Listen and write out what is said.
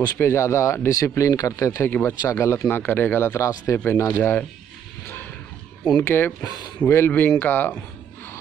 उस पर ज़्यादा डिसिप्लिन करते थे कि बच्चा गलत ना करे, गलत रास्ते पे ना जाए। उनके वेल बीइंग का।